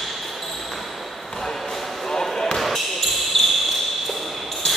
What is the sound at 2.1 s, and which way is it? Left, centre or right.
Basketball bounce, centre.